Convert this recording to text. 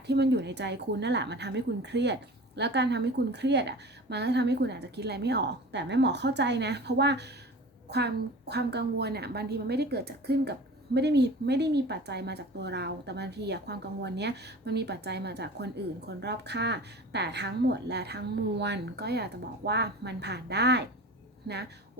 ที่มันอยู่ในใจคุณนั่นแหละมันทำให้คุณเครียด แล้วการทำให้คุณเครียดอ่ะมันก็ทำให้คุณอาจจะคิดอะไรไม่ออก แต่แม่หมอเข้าใจนะ เพราะว่า ความกังวลอ่ะบางทีมันไม่ได้เกิดจากขึ้นกับไม่ได้มีปัจจัยมาจากตัวเรา แต่บางทีอะความกังวลเนี้ยมันมีปัจจัยมาจากคนอื่นคนรอบข้างแต่ทั้งหมดและทั้งมวลก็อยากจะบอกว่ามันผ่านได้ นะ